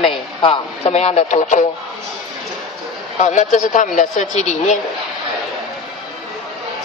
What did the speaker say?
美啊，这么样的突出。好，那这是他们的设计理念。